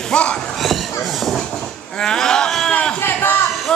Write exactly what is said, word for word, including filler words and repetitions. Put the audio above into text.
Five. Ah.